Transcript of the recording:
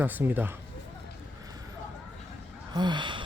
났습니다.